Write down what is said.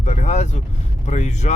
Педаль газу, проїжджаю.